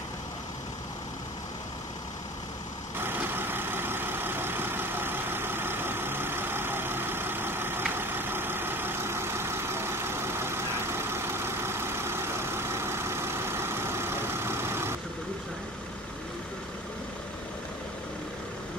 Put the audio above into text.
Beroep zijn.